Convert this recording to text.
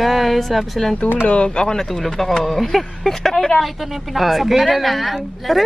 Guys, wala pa silang tulog. Ako natulog ako. Ay, ito na yung pinakasabog. Okay na lang. Tara.